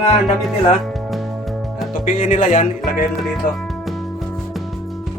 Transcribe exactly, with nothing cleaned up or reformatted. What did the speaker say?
Damit nila, uh, tupiin nila yan, ilagay mo dito.